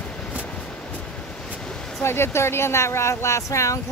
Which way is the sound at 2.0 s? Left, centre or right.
Left.